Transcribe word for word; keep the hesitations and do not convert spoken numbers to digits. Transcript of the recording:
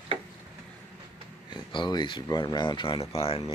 And the police was running around trying to find me.